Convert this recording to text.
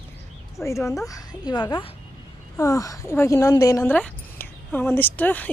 So ಇದೊಂದು ಇವಾಗ ಇನ್ನೊಂದು ಏನಂದರೆ ಒಂದಿಷ್ಟು.